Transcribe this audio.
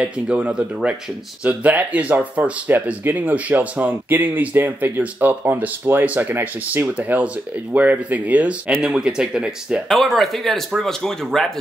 Head can go in other directions. So that is our first step, is getting those shelves hung, getting these damn figures up on display so I can actually see what the hell's where everything is, and then we can take the next step. However, I think that is pretty much going to wrap this